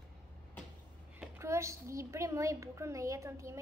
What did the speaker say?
Ky është libri më i bukur në jetën time.